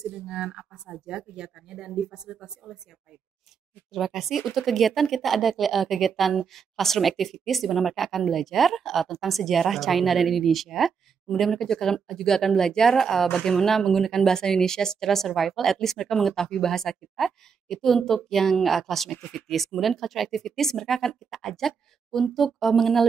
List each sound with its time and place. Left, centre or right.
0.0 s speech: centre
3.9 s speech: centre